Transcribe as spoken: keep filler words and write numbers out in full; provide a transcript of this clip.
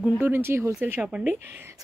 గుంటూరు నుంచి wholesale shop అండి.